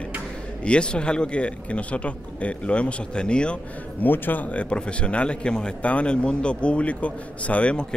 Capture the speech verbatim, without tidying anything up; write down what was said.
Y eso es algo que, que nosotros eh, lo hemos sostenido. Muchos eh, profesionales que hemos estado en el mundo público sabemos que